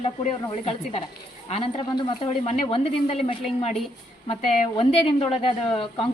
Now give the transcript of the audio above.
ಕೂಡಿ ಅವ್ರನ್ನ ಹೊಳ್ಳಿ ಕಳಿಸಿದ್ದಾರೆ. ಆನಂತರ ಬಂದು ಮತ್ತೆ ಹೊಳ್ಳಿ ಮೊನ್ನೆ ಒಂದು ದಿನದಲ್ಲಿ ಮೆಟ್ಲಿಂಗ್ ಮಾಡಿ ಮತ್ತೆ ಒಂದೇ ದಿನದೊಳಗೆ ಅದು.